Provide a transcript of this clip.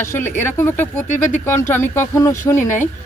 আসলে এরকম একটা প্রতিবাদী কণ্ঠ আমি কখনো শুনি নাই।